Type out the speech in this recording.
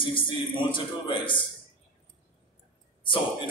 360 in multiple ways. So, in